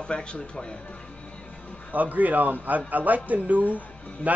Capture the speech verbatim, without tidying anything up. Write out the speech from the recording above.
Actually playing. Agreed. Um, I, I like the new.